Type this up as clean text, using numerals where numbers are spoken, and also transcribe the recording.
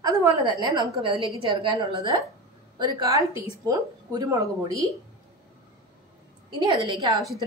അതുപോലെ തന്നെ നമുക്ക് അതിലേക്ക് ചേർക്കാനുള്ളത് ഒരു 1/4 ടീസ്പൂൺ കുരുമുളക് പൊടി. ഇനി അതിലേക്ക് ആവശ്യത്തിന്